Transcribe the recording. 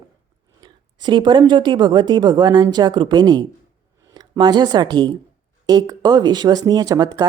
श्री परमज्योती भगवती भगवानांच्या कृपेने माझ्यासाठी एक अविश्वसनीय चमत्कार.